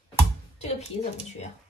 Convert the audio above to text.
这个皮怎么去啊？